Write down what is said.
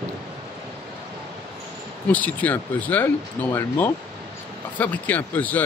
Constituer un puzzle, normalement, fabriquer un puzzle.